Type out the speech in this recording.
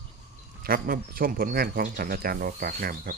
ครับมาชมผลงานของท่านอาจารย์อปากน้ำครับ